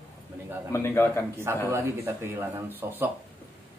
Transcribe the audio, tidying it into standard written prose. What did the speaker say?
Meninggalkan kita. Satu lagi kita kehilangan sosok.